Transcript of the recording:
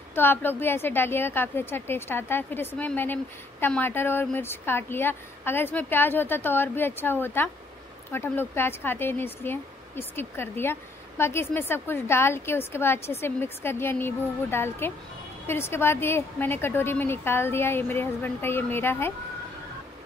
तो आप लोग भी ऐसे डालिएगा, काफ़ी अच्छा टेस्ट आता है। फिर इसमें मैंने टमाटर और मिर्च काट लिया। अगर इसमें प्याज होता तो और भी अच्छा होता, बट हम लोग प्याज खाते ही नहीं इसलिए स्किप कर दिया। बाकी इसमें सब कुछ डाल के उसके बाद अच्छे से मिक्स कर दिया, नींबू वूबू डाल के। फिर उसके बाद ये मैंने कटोरी में निकाल दिया। ये मेरे हस्बैंड का, ये मेरा है।